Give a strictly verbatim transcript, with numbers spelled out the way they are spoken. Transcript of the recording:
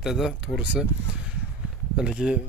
To'g'risi, haligi.